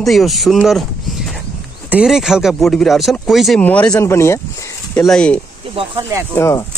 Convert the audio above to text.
यो सुन्दर धेरै खालका बोट बिरुवाहरू छन्, कोही चाहिँ मरेछन् पनि यहाँ। यसलाई भर्खर ल्याएको।